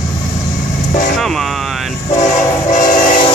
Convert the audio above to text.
Come on.